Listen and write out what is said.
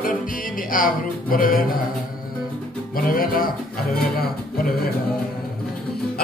Ɗon mbimi Havre mboɗo wela, mboɗo wela, aɗa wela, mboɗo wela.